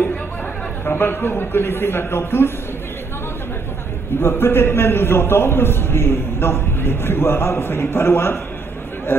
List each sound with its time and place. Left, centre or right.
0.8 s a man's voice: left
4.2 s a man's voice: left